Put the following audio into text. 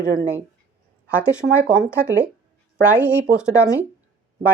নেই। হাতে সময় কম থাকলে প্রায়ই এই পোস্তটা আমি।